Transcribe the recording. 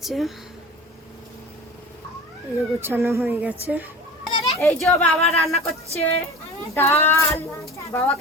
এই গোছানো হয়ে গেছে। এই যে বাবা রান্না করছে ডাল, বাবা।